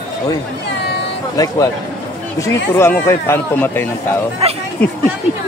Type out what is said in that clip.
Uy, like what? Gusto niyo turuan ko kayo paano pumatay ng tao?